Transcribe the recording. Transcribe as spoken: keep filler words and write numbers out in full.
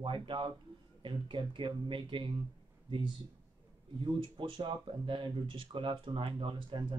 Wiped out. It would kept, kept making these huge push up, and then it would just collapse to nine dollars ten cents.